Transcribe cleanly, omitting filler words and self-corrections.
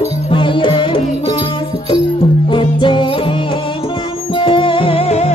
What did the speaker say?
Ayo Mas, aja.